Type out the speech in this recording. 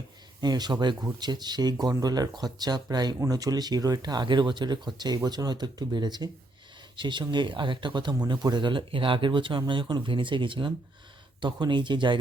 সবাই ঘুরছে। সেই গন্ডোলার খরচা প্রায় 39 ইউরো। এটা আগের বছরের খরচা, এই বছর হয়তো একটু বেড়েছে। সেই সঙ্গে আর একটা কথা মনে পড়ে গেল, এর আগের বছর আমরা যখন ভেনিসে গেছিলাম তখন এই যে জায়গা।